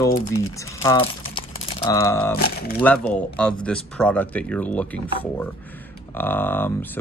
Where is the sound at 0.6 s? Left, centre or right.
Centre.